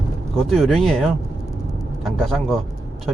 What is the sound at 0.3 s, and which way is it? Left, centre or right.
A man's voice, centre.